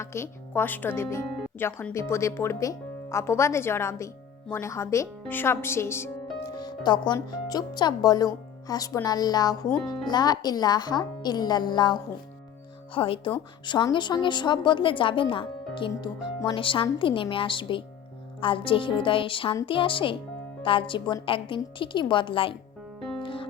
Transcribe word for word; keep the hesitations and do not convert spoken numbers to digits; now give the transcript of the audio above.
তোমাকে কষ্ট দেবে, যখন বিপদে পড়বে, অপবাদে জড়াবে, মনে হবে সব শেষ, তখন চুপচাপ বলো হাসবুনাল্লাহু লা ইলাহা ইল্লাল্লাহু। হয়তো সঙ্গে সঙ্গে সব বদলে যাবে না, কিন্তু মনে শান্তি নেমে আসবে। আর যে হৃদয়ে শান্তি আসে, তার জীবন একদিন ঠিকই বদলায়।